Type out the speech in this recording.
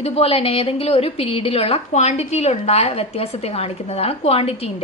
ഇതുപോലെ തന്നെ ഏതെങ്കിലും ഒരു പീരീഡിലുള്ള ക്വാണ്ടിറ്റിയിലുണ്ടായ വ്യത്യാസത്തെ കാണിക്കുന്നതാണ് ക്വാണ്ടിറ്റി.